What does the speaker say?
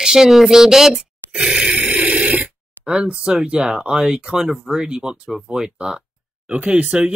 Actions he did. And so yeah, I kind of really want to avoid that. Okay, so.